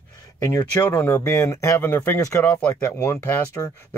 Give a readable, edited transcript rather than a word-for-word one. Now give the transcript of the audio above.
And your children are having their fingers cut off like that one pastor that